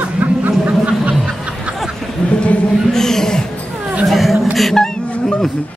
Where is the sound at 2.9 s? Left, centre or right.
Centre.